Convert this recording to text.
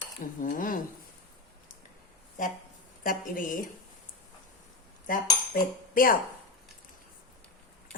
อือหือ แซ่บแซ่บอีหลี แซ่บเผ็ดเปรี้ยว